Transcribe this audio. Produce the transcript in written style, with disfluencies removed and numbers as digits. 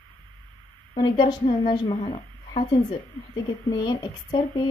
ما نقدرش نجمع هنا، حتنزل، حتبقى 2 x تربيع.